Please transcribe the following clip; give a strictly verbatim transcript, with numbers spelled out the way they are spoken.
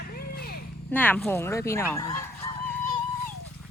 น้ำหงเลยพี่น้อง.